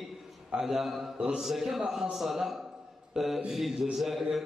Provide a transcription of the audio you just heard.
على غزة، كما حصل في الجزائر.